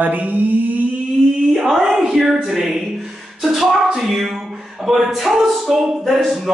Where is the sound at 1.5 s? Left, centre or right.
Centre.